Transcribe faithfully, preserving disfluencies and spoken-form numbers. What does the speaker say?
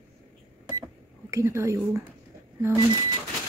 Okay na tayo. Now,